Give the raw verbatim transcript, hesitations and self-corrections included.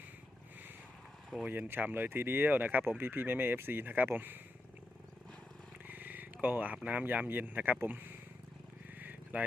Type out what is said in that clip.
โอ้เย็นฉ่ำเลยทีเดียวนะครับผมพี่พี่แม่แม่ FC นะครับผม ก็อาบน้ำยามเย็นนะครับผม ได้